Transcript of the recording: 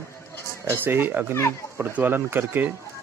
ऐसे ही अग्नि प्रज्वलन करके।